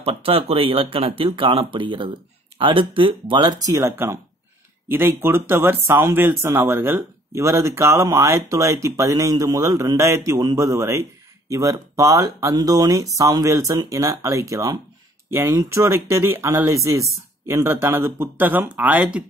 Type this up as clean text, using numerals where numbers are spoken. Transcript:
பற்றாக்குறை இலக்கணத்தில் காணப்படுகிறது. அடுத்து வளர்ச்சி இலக்கணம். இதை கொடுத்தவர் சாமுவேல்சன் அவர்கள். இவரது காலம் 1915 முதல் 2009 வரை. இவர் பால் அந்தோனி சாமுவேல்சன் என அழைக்கலாம். An introductory analysis என்ற தனது புத்தகம் 19.